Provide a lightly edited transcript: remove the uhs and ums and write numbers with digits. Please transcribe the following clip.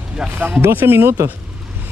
Ya estamos. 12 minutos.